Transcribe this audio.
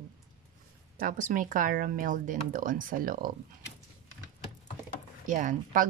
Tapos may caramel din doon sa loob. Yan. Pag